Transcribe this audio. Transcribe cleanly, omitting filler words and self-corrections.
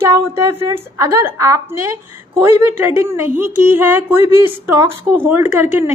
क्या होता है फ्रेंड्स, अगर आपने कोई भी ट्रेडिंग नहीं की है, कोई भी स्टॉक्स को होल्ड करके।